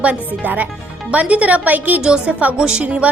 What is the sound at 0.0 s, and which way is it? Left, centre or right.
A woman's voice, right.